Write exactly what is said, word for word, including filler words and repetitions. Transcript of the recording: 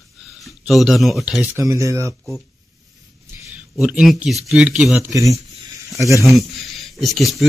चौदह नौ अट्ठाईस का मिलेगा आपको। और इनकी स्पीड की बात करें, अगर हम इसकी स्पीड।